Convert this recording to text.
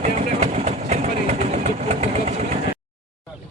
আমরা এখন চিলমারি, যে দুটো পোল দেখা যাচ্ছে না।